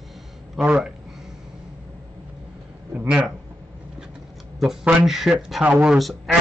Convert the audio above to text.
Alright. And now, the Friendship Powers